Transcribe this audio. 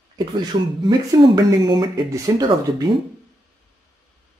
It will show maximum bending moment at the center of the beam.